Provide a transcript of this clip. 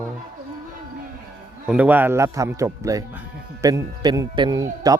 ผมนึกว่ารับทำจบเลย เป็นจ็อบ